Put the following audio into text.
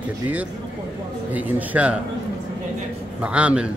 كبير في إنشاء معامل.